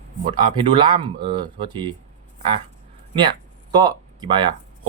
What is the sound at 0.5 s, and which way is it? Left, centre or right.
Speech, centre.